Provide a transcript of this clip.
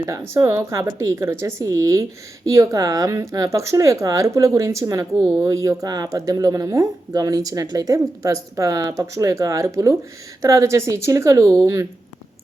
So కాబట్టి ఇక్కడ వచ్చేసి ఈ యొక్క పక్షుల యొక్క అరుపుల గురించి మనకు ఈ యొక్క పద్యంలో మనము గమనించినట్లయితే పక్షుల యొక్క అరుపులు, తర్వాత వచ్చేసి చిలుకలు.